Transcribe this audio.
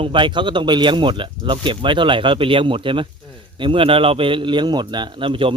ลงไปเขาก็ต้องไปเลี้ยงหมดแหละเราเก็บไว้เท่าไหร่เขาไปเลี้ยงหมดใช่ไหม ในเมื่อเราไปเลี้ยงหมดนะท่านผู้ชม